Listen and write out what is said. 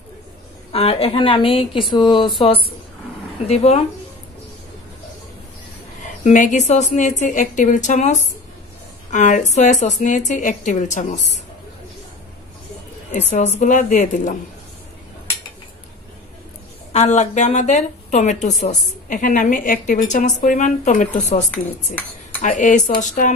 আর এখানে আমি কিছু সস দিব। ম্যাগি সস নিয়েছি 1 টেবিল চামচ, আর সয়া সস নিয়েছি 1 টেবিল চামচ। এই সসগুলো দিয়ে দিলাম। আর লাগবে আমাদের টমেটো সস। এখানে আমি 1 টেবিল চামচ পরিমাণ টমেটো সস নিয়েছি। আর এই সসটা